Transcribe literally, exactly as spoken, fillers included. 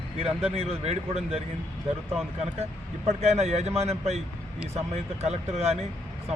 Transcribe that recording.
వీరందరినీ ఈరోజు వేడుకోవడం జరిగింది, జరుగుతూ ఉంది. కనుక ఇప్పటికైనా యాజమాన్యంపై ఈ సంబంధిత కలెక్టర్ కానీ.